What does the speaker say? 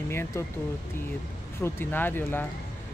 Rutinario la.